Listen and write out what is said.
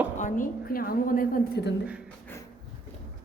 아니, 그냥 아무거나 해봤는데 되던데.